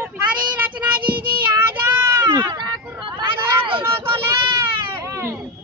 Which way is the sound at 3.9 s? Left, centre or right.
Right.